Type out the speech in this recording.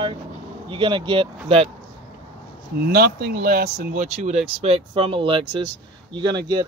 You're going to get that nothing less than what you would expect from a Lexus. You're going to get